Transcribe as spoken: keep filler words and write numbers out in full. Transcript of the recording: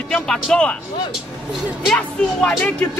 Tempo à toa. Peço o além que.